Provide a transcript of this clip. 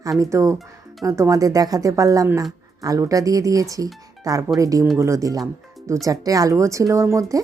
আমি তো তোমাদের দেখাতে পারলাম না। আলুটা দিয়ে দিয়েছি, তারপরে ডিমগুলো দিলাম। দু চারটে আলুও ছিল ওর মধ্যে।